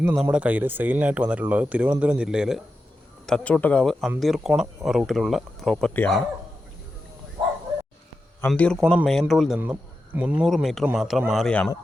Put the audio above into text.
ഇന്ന് നമ്മുടെ കയ്യിൽ സെയിലിനായിട്ട് വന്നിട്ടുള്ളത് തിരുവനന്തപുരം ജില്ലയിൽ തച്ചോട്ടുകാവ് അന്തിയൂർക്കോണം റൂട്ടിലുള്ള പ്രോപ്പർട്ടിയാണ്. അന്തിയൂർക്കോണം മെയിൻ റോഡിൽ നിന്നും 300 മീറ്റർ മാത്രം മാറിയാണ്.